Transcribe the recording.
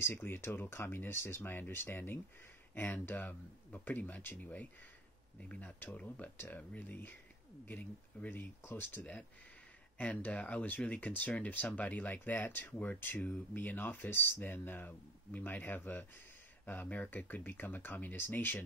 Basically a total communist is my understanding, and well, pretty much anyway, maybe not total, but really getting really close to that. And I was really concerned if somebody like that were to be in office, then we might have America could become a communist nation.